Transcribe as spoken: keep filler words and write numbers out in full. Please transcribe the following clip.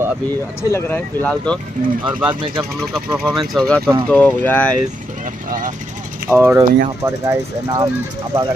अभी अच्छा ही लग रहा है फिलहाल तो, और बाद में जब हम लोग का परफॉर्मेंस होगा तब तो गाइस। और यहाँ पर गाइस नाम अब।